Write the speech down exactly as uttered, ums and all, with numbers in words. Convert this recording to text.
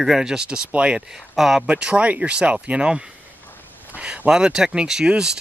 You're gonna just display it. Uh, but try it yourself, you know. A lot of the techniques used.